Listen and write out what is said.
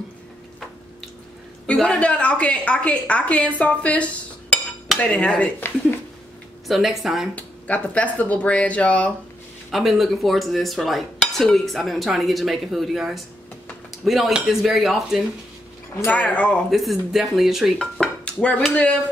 We would have done ackee and saltfish, but they didn't have it. So next time. Got the festival bread, y'all. I've been looking forward to this for like 2 weeks. I've been trying to get Jamaican food, you guys. We don't eat this very often. Not at all. This is definitely a treat. Where we live,